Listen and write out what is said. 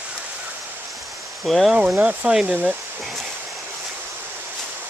Well, we're not finding it.